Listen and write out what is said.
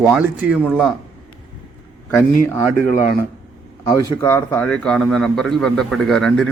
ക്വാളിറ്റിയുമുള്ള കന്നി ആടുകളാണ്. ആവശ്യക്കാർ താഴെ കാണുന്ന നമ്പറിൽ ബന്ധപ്പെടുക. രണ്ടിനും.